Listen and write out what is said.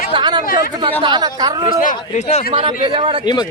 దానం చేస్తున్న దాన కర్ణుడు మన బెజవాడ.